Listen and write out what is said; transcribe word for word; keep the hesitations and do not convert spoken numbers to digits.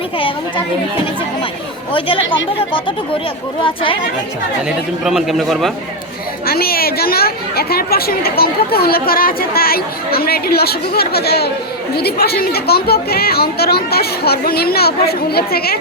খায় এবং চারটি বৃক্ষের নিচে ঘুমায়। ওই দলে কমপক্ষে কতটি গরু গরু আছে? আচ্ছা, তাহলে এটা তুমি প্রমাণ কেমনে করবা? আমি এর জন্য এখানে প্রশ্নের মধ্যে কমপক্ষে উল্লেখ করা আছে, তাই আমরা এটি লসাগু করবো যে যদি প্রশ্নের মধ্যে কমপক্ষে অন্তর অন্তর সর্বনিম্ন প্রশ্ন উল্লেখ থাকে।